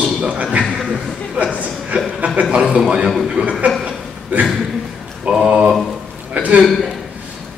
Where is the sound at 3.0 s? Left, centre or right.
Centre.